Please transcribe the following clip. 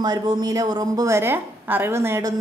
മരുഭൂമിയിലെ ഉറുമ്പ് വരെ അറിവ് നേടുന്നു.